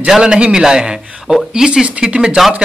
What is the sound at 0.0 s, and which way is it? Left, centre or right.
A man's voice, centre.